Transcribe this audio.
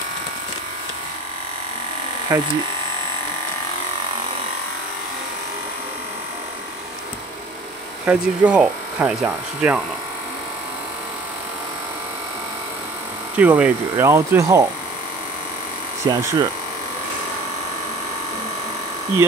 开机。开机之后看一下是这样的，这个位置，然后最后显示。